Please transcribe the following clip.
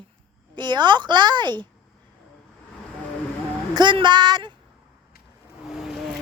ตีอกเลย ขึ้นบ้าน